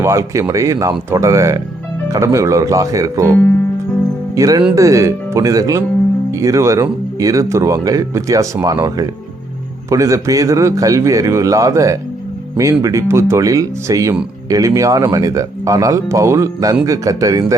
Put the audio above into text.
வாழ்க்கை முறையை நாம் தொடர கடமை உள்ளவர்களாக இருக்கிறோம். இரண்டு புனிதர்களும் இருவரும் இரு துருவங்கள், வித்தியாசமானவர்கள். புனித பேதுரு கல்வி அறிவு இல்லாத மீன்பிடிப்பு தொழில் செய்யும் எளிமையான மனிதர். ஆனால் பவுல் நன்கு கற்றறிந்த